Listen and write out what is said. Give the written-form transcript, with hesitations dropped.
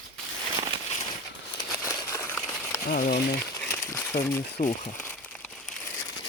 Ale ona jest pewnie sucha.